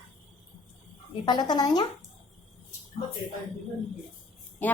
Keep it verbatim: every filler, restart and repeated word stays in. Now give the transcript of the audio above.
Ipaluto na niya?